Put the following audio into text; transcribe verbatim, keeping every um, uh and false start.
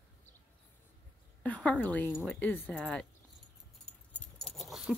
Harley, what is that?